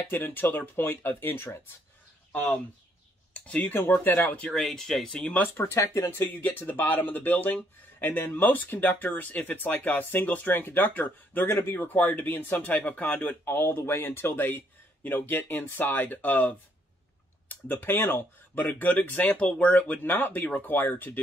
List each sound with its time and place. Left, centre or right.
0.1 s speech: left
3.3 s speech: left
4.0 s speech: left
4.5 s speech: centre
5.6 s speech: left
6.1 s speech: left